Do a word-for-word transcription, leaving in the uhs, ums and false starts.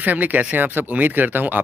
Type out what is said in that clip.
Family कैसे हैं आप सब? उम्मीद करता हूँ आप।